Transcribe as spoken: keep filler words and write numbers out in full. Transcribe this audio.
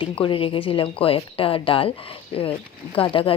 করে রেখেছিলাম কয়েকটা ডাল, গাদা।